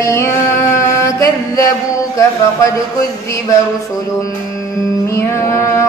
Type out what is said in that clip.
إن كذبوك فقد كذب رسل من.